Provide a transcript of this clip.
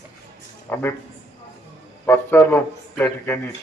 आम्ही 5-6 लोक त्या ठिकाणी.